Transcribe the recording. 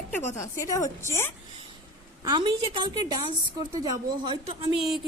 একটা কথা, সেটা হচ্ছে আমি যে কালকে ডান্স করতে যাব, হয়তো আমি।